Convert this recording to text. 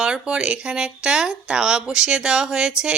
পর এখানে একটা তাওয়া বসিয়ে দেওয়া হয়েছে।